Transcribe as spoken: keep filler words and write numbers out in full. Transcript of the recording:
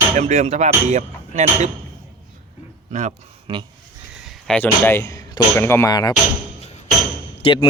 เดิมๆสภาพดีครับแน่นตึ๊บ นะครับนี่ ใครสนใจโทรกันเข้ามานะครับ เจ็ด